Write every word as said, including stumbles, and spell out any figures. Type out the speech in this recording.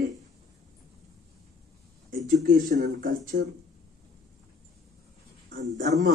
Education and culture and dharma.